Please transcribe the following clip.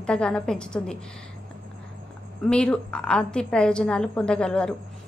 ఎంతగానో పెంచుతుంది. మీరు అతి ప్రయోజనాలు పొందగలరు.